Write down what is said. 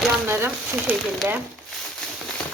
Canlarım şu şekilde.